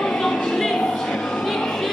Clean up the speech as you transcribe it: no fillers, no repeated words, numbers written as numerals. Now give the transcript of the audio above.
Van Bliss.